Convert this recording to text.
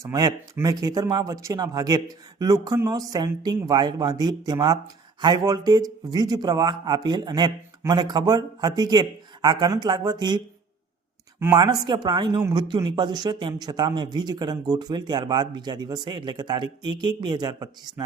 સમયે મેં ખેતરમાં વચ્ચેના ભાગે લોખંડનો સેન્ટિંગ વાયર બાંધી તેમાં હાઈ વોલ્ટેજ વીજ પ્રવાહ આપેલ અને મને ખબર હતી કે આ કરંટ લાગવાથી માણસ કે પ્રાણીનું મૃત્યુ નિપજશે, તેમ છતાં મેં વીજ કરંટ ગોઠવેલ. ત્યારબાદ બીજા દિવસે એટલે કે તારીખ 1/1/2025ના.